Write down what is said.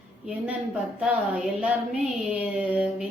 என்னன்னு பார்த்தா எல்லாருமே.